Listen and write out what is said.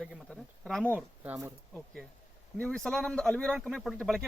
ಮಾತಾಡ ರಾಮೋರ್. ರಾಮೂರ್. ಓಕೆ, ನೀವು ಈ ಸಲ ನಮ್ದು ಅಲ್ವಿರಾನ್ ಕಂಪನಿ ಪ್ರಾಡಕ್ಟ್ ಬಳಕೆ.